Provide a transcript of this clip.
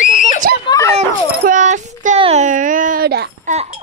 Chicken cross the road.